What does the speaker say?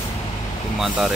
Iki montore.